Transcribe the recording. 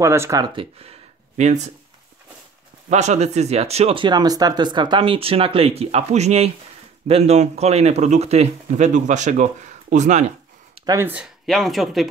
Wkładać karty. Więc wasza decyzja, czy otwieramy starter z kartami, czy naklejki, a później będą kolejne produkty według waszego uznania. Tak więc ja bym chciał tutaj